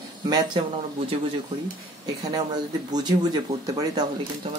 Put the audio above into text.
Math যেমন আমরা বুঝে বুঝে করি, এখানে আমরা যদি বুঝে বুঝে পড়তে পারি তাহলে কিন্তু।